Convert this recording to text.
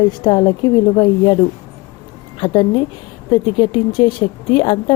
ఇష్టాలకి విలువ ఇయ్యడు. అతన్ని ప్రతిఘటించే శక్తి అంత.